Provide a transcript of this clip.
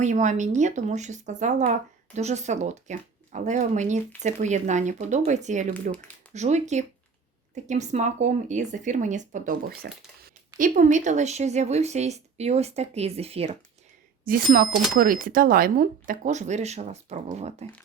Моїй мамі ні, тому що сказала, дуже солодке. Але мені це поєднання подобається. Я люблю жуйки таким смаком, і зефір мені сподобався. І помітила, що з'явився і ось такий зефір зі смаком кориці та лайму. Також вирішила спробувати.